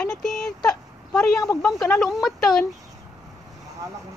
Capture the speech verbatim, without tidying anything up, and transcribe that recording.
Ano ti ta, pariyang pagbangka na luumatan. Akala ko.